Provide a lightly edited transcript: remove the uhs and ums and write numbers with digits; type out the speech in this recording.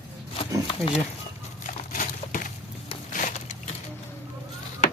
এই যে।